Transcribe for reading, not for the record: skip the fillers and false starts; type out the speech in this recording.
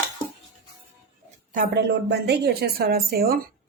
તો આપણે લોટ બંધાઈ ગયો છે સરસ એવો.